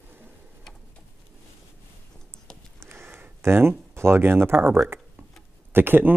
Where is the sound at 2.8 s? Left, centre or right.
Right.